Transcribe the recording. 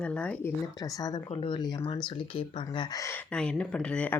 என்ன பிரசாதம் கொண்டு வரலையாமான்னு சொல்லி கேட்பாங்க. நான் என்ன பண்ணுறது?